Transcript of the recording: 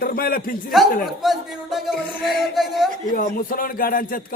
ఒంటరి మహిళ పింఛన్ ఇస్తలేడు. ఇక ముసలోని గాడని చెత్తుక.